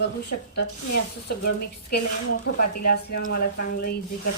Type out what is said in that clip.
बघू शकतात, मी असं सगळं मिक्स केलं आहे. मोठं पातेलं असल्यामुळे मला चांगलं इझी.